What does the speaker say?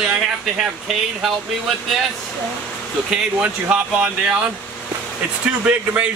I have to have Cade help me with this. So Cade, once you hop on down, it's too big to measure.